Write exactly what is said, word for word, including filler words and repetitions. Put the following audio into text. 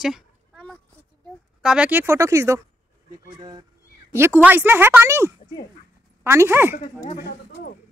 काव्या की एक फोटो खींच दो। ये कुआं, इसमें है पानी? पानी है।